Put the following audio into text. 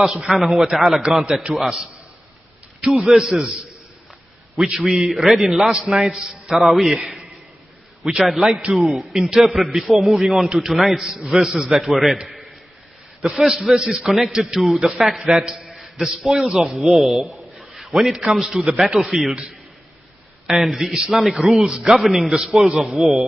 Subhanahu wa ta'ala grant that to us. Two verses which we read in last night's Taraweeh, which I'd like to interpret before moving on to tonight's verses that were read. The first verse is connected to the fact that the spoils of war, when it comes to the battlefield and the Islamic rules governing the spoils of war,